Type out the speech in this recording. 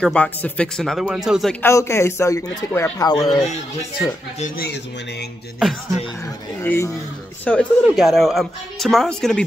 Box to fix another one. So it's like, okay, so you're gonna take away our power. Disney is winning. Disney stays winning. So it's a little ghetto. Tomorrow's gonna be